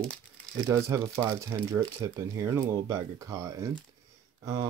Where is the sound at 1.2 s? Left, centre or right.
Centre.